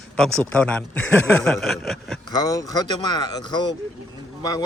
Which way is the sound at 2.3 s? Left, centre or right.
Centre.